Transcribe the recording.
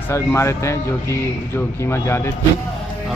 Sir मारे थे जो कीमत ज़्यादा थी।